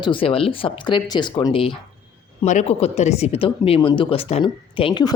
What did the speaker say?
చూసేవాళ్ళు సబ్స్క్రైబ్ చేసుకోండి. మరొక కొత్త రెసిపీతో మీ ముందుకు వస్తాను. Thank you.